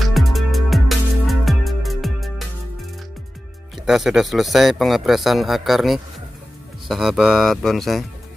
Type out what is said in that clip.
Kita sudah selesai pengepresan akar nih sahabat bonsai.